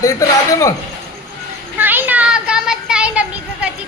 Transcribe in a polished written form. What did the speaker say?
इथं राहते मग. नाही ना, गमत नाही ना मी कधी.